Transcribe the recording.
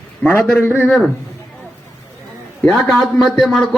ಮಾಡತ್ತಾರಿಲ್ರಿ ಹಿರಿಯರು? ಯಾಕೆ ಆತ್ಮಹತ್ಯೆ ಮಾಡ್ಕೊ?